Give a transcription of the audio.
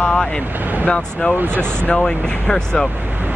And Mount Snow. It was just snowing there, so.